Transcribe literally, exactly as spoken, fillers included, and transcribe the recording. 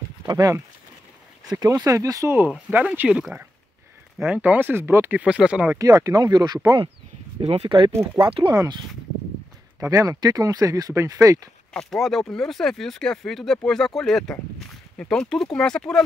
Tá vendo? Isso aqui é um serviço garantido, cara. Né? Então esses brotos que foi selecionado aqui, ó, que não virou chupão, eles vão ficar aí por quatro anos. Tá vendo? O que que é um serviço bem feito? A poda é o primeiro serviço que é feito depois da colheita. Então tudo começa por ali.